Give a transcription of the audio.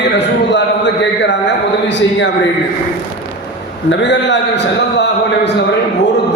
ரசூலுல்லாஹ் வந்து கேட்குறாங்க, உதவி செய்யுங்க அப்படின்னு. நபிகள் நாயகம் ஸல்லல்லாஹு அலைஹி வஸல்லம் அவர்கள் ஒரு